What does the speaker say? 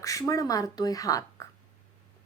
लक्ष्मण मारतोय हाक.